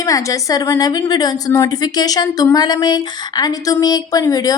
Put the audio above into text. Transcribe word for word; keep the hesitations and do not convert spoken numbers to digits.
माझ्या सर्व नवीन व्हिडिओंचं नोटिफिकेशन तुम्हाला मिळेल आणि तुम्ही एक पण व्हिडिओ.